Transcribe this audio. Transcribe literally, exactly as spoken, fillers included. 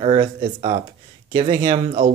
Earth is up, giving him a